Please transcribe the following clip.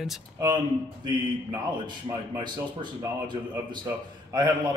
The knowledge, my salesperson's knowledge of the stuff. I had a lot of